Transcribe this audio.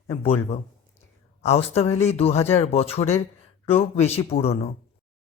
বলবো। আওস্তা ভ্যালি 2000 বছরেরও বেশি পুরনো।